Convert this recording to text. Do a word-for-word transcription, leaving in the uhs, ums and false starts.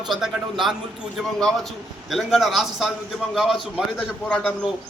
అంతకంటే నాన్ ముల్కీ ఉద్యమం కావచ్చు, తెలంగాణ రాష్ట్ర సాధన ఉద్యమం కావచ్చు, మలిదశ పోరాటంలో.